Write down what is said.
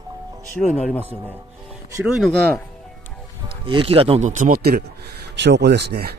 白いのありますよね。白いのが、雪がどんどん積もってる証拠ですね。